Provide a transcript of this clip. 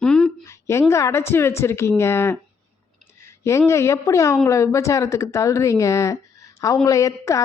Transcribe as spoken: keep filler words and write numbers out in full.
ம் எங்கே அடைச்சி வச்சுருக்கீங்க? எங்கே எப்படி அவங்கள விபச்சாரத்துக்கு தள்ளுறீங்க? அவங்கள எத்த.